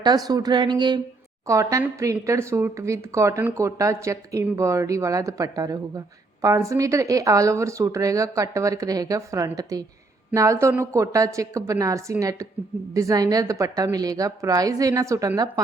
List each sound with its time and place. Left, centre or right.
0.0 s speech: centre